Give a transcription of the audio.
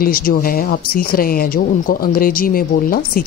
English जो है आप सीख रहे हैं, जो उनको अंग्रेजी में बोलना सीख।